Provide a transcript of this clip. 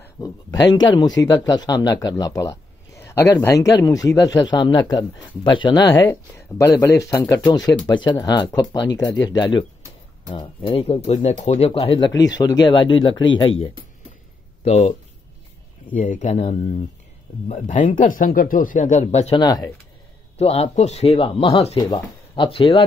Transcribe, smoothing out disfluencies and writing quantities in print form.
भयंकर मुसीबत का सामना करना पड़ा। अगर भयंकर मुसीबत से सामना कर बचना है, बड़े बड़े संकटों से बचना, हाँ खूब पानी का देश डालो, हाँ नहीं कोई मैं खोदे का है, लकड़ी सुलगे वाली लकड़ी है ये, तो ये क्या नाम, भयंकर संकटों से अगर बचना है तो आपको सेवा, महासेवा। अब सेवा।